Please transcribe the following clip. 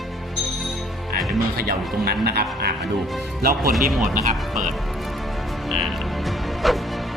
เดี๋ยวมือเขย่าอยู่ตรงนั้นนะครับมาดูเรากดรีโมทนะครับ เปิด